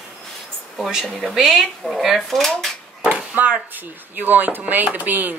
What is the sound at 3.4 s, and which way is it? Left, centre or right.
A woman's voice, right.